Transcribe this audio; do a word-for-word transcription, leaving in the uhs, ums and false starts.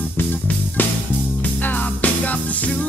I pick up